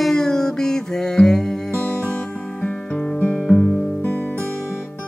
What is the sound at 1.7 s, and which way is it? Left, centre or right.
Music, left.